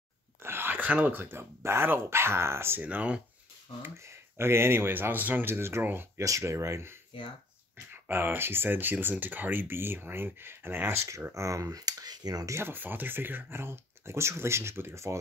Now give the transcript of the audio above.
I kind of look like the Battle Pass, you know? Huh? Okay, anyways, I was talking to this girl yesterday, right? Yeah. She said she listened to Cardi B, right? And I asked her, you know, do you have a father figure at all? Like, what's your relationship with your father?